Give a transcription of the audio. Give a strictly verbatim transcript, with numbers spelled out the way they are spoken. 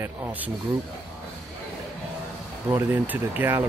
That awesome group. Brought it into the gallery.